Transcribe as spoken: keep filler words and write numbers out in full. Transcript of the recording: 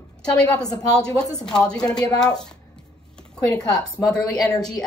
Tell me about this apology. What's this apology gonna be about? Queen of Cups, motherly energy.